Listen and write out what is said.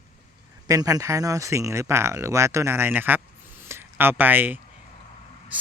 เป็นพันท้ายนรสิงห์หรือเปล่า หรือว่าต้นอะไรนะครับ เอาไป